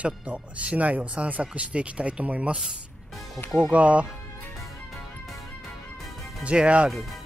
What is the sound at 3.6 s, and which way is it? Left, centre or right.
Speech, right.